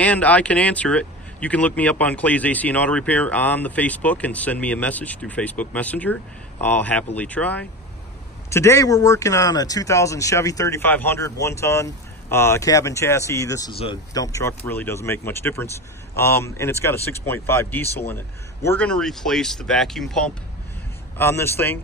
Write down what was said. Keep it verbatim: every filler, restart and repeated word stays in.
And I can answer it. You can look me up on Clay's A C and Auto Repair on the Facebook and send me a message through Facebook Messenger. I'll happily try. Today we're working on a two thousand Chevy thirty-five hundred one ton uh, cabin chassis. This is a dump truck, really doesn't make much difference. Um, and it's got a six point five diesel in it. We're gonna replace the vacuum pump on this thing.